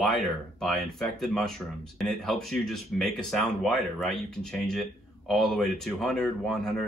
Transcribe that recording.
Wider by Infected Mushrooms, and it helps you just make a sound wider, right? You can change it all the way to 200, 100.